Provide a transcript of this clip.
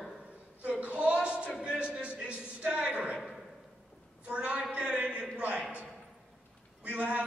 The cost to business is staggering for not getting it right. We have